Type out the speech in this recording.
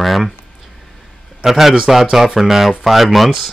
RAM. I've had this laptop for now 5 months.